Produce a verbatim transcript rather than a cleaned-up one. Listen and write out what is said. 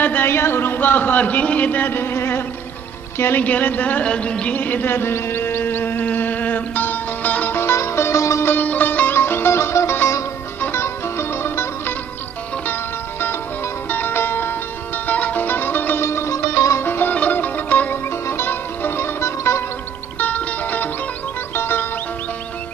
De yavrum kalkar giderim. Gelin gelin de öldüm giderim.